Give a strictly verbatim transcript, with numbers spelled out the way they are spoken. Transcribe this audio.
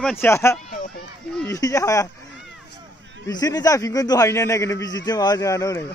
मानसिया जाया बिसोरनो जाफिनगोन दहायनो नागिरनो बिजिरजों माबाजों नै।